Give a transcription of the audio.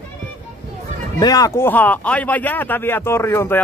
Mea Kuha, aivan jäätäviä torjuntoja.